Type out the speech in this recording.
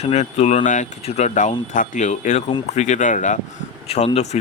তুলনায় কিছুটা ডাউন থাকলেও এরকম ক্রিকেটাররা ছন্দ।